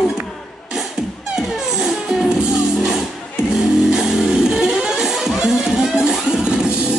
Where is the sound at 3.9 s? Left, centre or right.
Centre.